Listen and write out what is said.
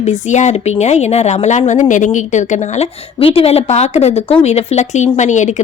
பிஸியாக இருப்பீங்க. ஏன்னா ரமலான் வந்து நெருங்கிக்கிட்டு இருக்கனால வீட்டு வேலை பார்க்குறதுக்கும் வீடை ஃபுல்லாக க்ளீன் பண்ணி எடுக்கிறதுக்கும்.